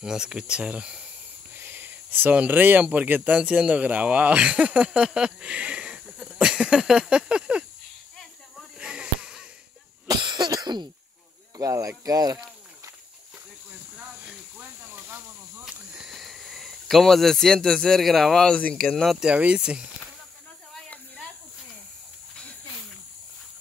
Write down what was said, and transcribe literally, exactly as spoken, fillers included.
No escucharon. Sonrían porque están siendo grabados. A la cara. ¿Cómo se siente ser grabado sin que no te avisen? Solo que no se vaya a mirar porque este.